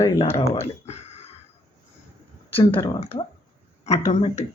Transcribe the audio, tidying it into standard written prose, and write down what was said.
ఇలా రావాలి. వచ్చిన తర్వాత ఆటోమేటిక్.